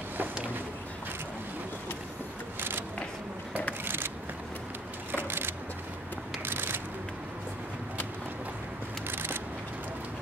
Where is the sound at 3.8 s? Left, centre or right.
Right.